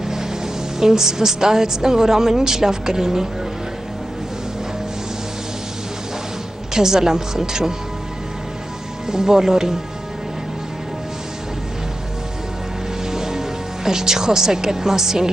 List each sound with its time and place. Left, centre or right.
0.0 s a woman's voice: centre
6.7 s speech: centre
9.0 s speech: centre
13.0 s speech: centre